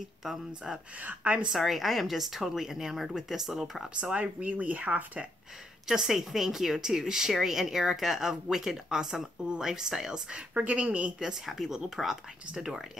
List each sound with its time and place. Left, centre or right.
0.2 s speech: centre
1.0 s speech: right
1.5 s speech: centre
4.0 s speech: right
5.9 s speech: centre
10.3 s speech: right
11.1 s speech: centre